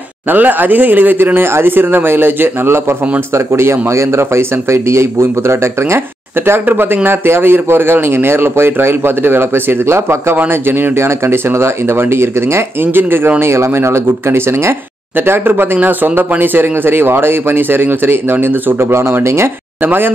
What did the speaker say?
நல்ல அதிக இழுவை திறன், அதிசிறந்த மைலேஜ், நல்ல பர்ஃபார்மன்ஸ் தரக்கூடிய மகேந்திரா 575 DI Bhoomiputra டிராக்டருங்க. இந்த டிராக்டர் பார்த்தீங்கன்னா தேவை இருப்பவர்கள் நீங்கள் நேரில் போய் ட்ரையல் பார்த்துட்டு வேலை பேசி எடுத்துக்கலாம். பக்கவான ஜென்யூனிட்டியான கண்டிஷனில் தான் இந்த வண்டி இருக்குதுங்க. இன்ஜின் கிரவுண்டு எல்லாமே நல்ல குட் கண்டிஷனுங்க. இந்த டிராக்டர் பார்த்தீங்கன்னா சொந்த பணி செய்கிறவங்களும் சரி, வாடகை பணி செய்கிறவங்களும் சரி, இந்த வண்டி வந்து சூட்டபுளான வண்டிங்க. இந்த மகேந்திரா